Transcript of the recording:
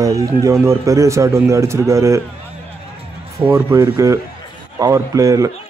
இங்கே வந்து ஒரு பெரிய ஷாட் வந்து அடிச்சிருக்காரு. 4 போயிருக்கு. பவர் பிளேயில்.